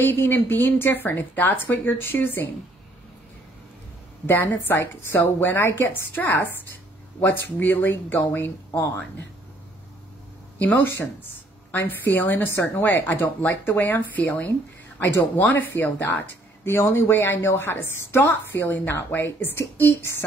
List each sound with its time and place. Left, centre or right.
0.1 s speech: left
4.3 s a woman's voice: left
8.7 s a woman's voice: left
10.6 s a woman's voice: left